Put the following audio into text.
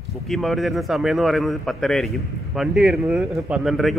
Book ചെയ്യുമ്പോൾ അവർ തരുന്ന സമയം എന്ന് പറയുന്നത് 10:30 ആയിരിക്കും. വണ്ടി വരുന്നത് 12:30-ക്ക്.